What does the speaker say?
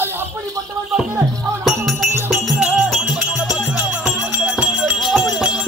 அப்படிப்பட்டவன். அவன்.